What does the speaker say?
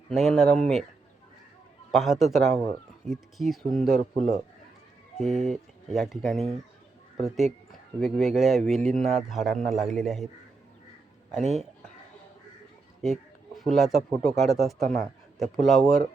नयनरम्य, पाहतच राहावं इतकी सुंदर फुलं हे या ठिकाणी प्रत्येक वेगवेगळ्या वेलींना, झाडांना लागलेले आहेत. आणि एक फुलाचा फोटो काढत असताना त्या फुलावर.